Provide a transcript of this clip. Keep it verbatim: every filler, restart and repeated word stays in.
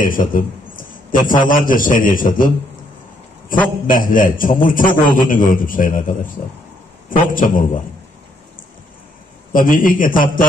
Yaşadım. Defalarca sel yaşadım. Çok mehle, çamur çok olduğunu gördük sayın arkadaşlar. Çok çamur var. Tabii ilk etapta